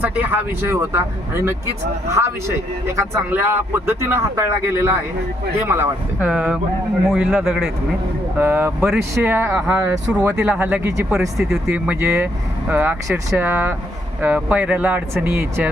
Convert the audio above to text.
साठी हा विषय होता आणि नक्कीच हा विषय एका चांगल्या पद्धतीनं हाताळला गेलेला आहे हे मला वाटतं. मोहिला दगडे तुम्ही. बरीचशी हा सुरुवातीला हालाकीची परिस्थिती होती, म्हणजे अक्षरशः पायऱ्याला अडचणी यायच्या.